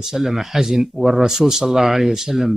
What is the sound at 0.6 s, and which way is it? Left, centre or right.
A man's voice, centre.